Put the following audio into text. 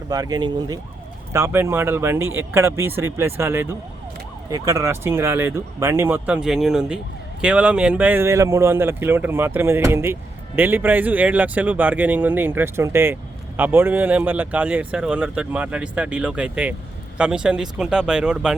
Bargaining ఉంది. Top end model బండి, ఎక్కడ పీస్ రీప్లేస్ కాలేదు, ఎక్కడ రస్టింగ్ రాలేదు. బండి మొత్తం జెన్యున్ ఉంది. కేవలం 85,300 కిలోమీటర్ మాత్రమే తిరిగింది. ఢిల్లీ ప్రైజు 7 లక్షలు, బార్గెనింగ్ ఉంది. ఇంట్రెస్ట్ ఉంటే ఆ బోర్డు మీద నెంబర్లకు కాల్ చేయండి సార్, ఓనర్ తోటి మాట్లాడిస్తా. డీలోకి అయితే కమిషన్ తీసుకుంటా. బై రోడ్ బండి.